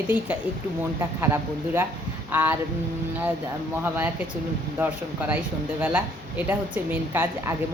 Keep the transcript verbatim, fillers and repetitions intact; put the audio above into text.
এতেই একটু মনটা খারাপ বন্ধুরা। আর মহামায়াকে চলুন দর্শন করাই সন্ধেবেলা, এটা হচ্ছে মেন কাজ। আগে।